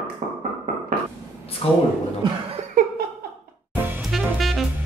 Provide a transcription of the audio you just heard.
使おうよ、これ。